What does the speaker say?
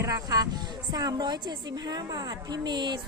ราคา 375 บาท พี่เมย์